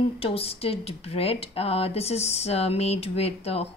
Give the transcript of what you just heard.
Toasted bread. This is made with